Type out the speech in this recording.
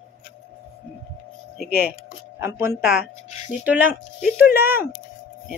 Sige. Ang punta. Dito lang. Dito lang.